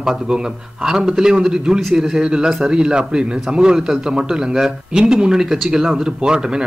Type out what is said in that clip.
பார்த்துக்கோங்க. ஆரம்பத்திலே வந்துட்டு ஜூலி செய்யற செயல்கள்லாம் சரியில்லை அப்படின்னு சமூக வலைத்தளத்தை மட்டும் இல்லைங்க, இந்து முன்னணி கட்சிகள்லாம் வந்துட்டு போராட்டமே.